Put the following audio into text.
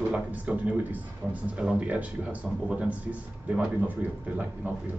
Like discontinuities, for instance, around the edge you have some overdensities. They might be not real, they're likely not real.